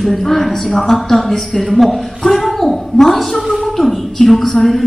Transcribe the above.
ふうにお話があったんですけれども、これはもう毎食ごとに記録されるん